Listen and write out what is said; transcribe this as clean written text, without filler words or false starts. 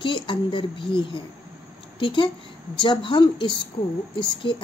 के अंदर भी है, ठीक है। जब हम इसको इसके